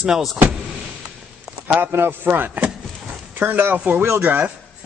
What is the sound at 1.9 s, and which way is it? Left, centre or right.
Speech, right.